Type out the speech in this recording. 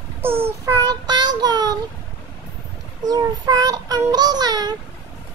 T for tiger. U for umbrella.